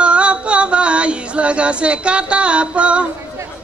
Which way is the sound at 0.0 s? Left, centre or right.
Right.